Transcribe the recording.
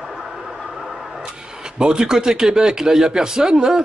Bon, du côté Québec, là, il n'y a personne, hein?